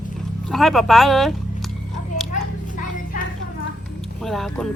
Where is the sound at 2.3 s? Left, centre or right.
Left.